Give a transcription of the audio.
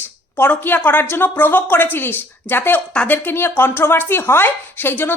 পরকীয়া করার জন্য প্রভোক করেছিলিস, যাতে তাদেরকে নিয়ে কন্ট্রোভার্সি হয়, সেই জন্য।